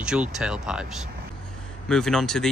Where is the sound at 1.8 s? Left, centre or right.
Centre.